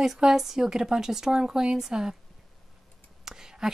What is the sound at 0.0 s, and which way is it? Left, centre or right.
Speech, centre.